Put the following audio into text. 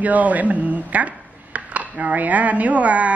Vô để mình cắt. Rồi nếu.